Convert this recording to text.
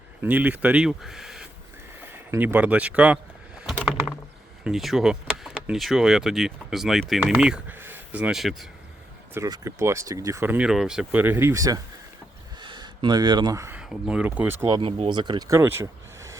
Ні ліхтарів, ні бардачка, нічого, нічого я тоді знайти не міг. Значить, трошки пластик деформувався, перегрівся. Наверно, одною рукою складно було закрити. Коротше,